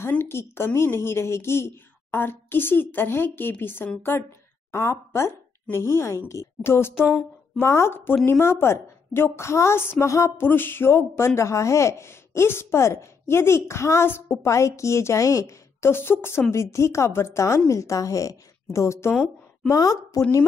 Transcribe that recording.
धन की कमी नहीं रहेगी और किसी तरह के भी संकट आप पर नहीं आएंगे। दोस्तों, माघ पूर्णिमा पर जो खास महापुरुष योग बन रहा है, इस पर यदि खास उपाय किए जाएं तो सुख समृद्धि का वरदान मिलता है। दोस्तों, माघ पूर्णिमा।